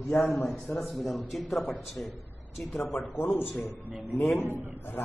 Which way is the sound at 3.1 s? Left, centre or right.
Left.